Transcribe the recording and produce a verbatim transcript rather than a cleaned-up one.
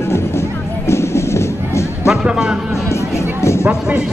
ବର୍ତ୍ତମାନ ବତିଶ।